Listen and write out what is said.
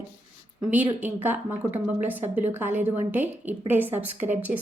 మీరు ఇంకా మా కుటుంబంలో సభ్యులు కాలేదు అంటే ఇప్పుడే సబ్స్క్రైబ్ చేసుకో.